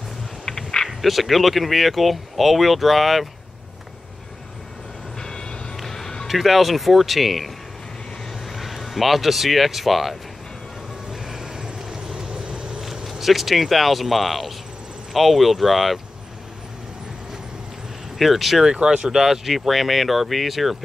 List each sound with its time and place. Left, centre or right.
0.5 s a sound: centre
0.8 s speech: centre
5.2 s vehicle: centre
5.8 s music: centre
6.2 s speech: centre
11.1 s vehicle: centre
12.8 s a sound: centre
13.2 s speech: centre
18.1 s speech: centre
18.7 s speech: right
19.2 s speech: centre